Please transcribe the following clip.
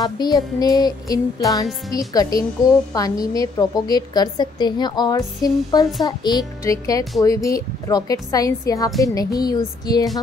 आप भी अपने इन प्लांट्स की कटिंग को पानी में प्रोपोगेट कर सकते हैं और सिंपल सा एक ट्रिक है, कोई भी रॉकेट साइंस यहाँ पे नहीं यूज़ किए हम।